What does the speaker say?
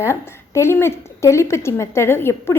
Telepathy method எப்படி.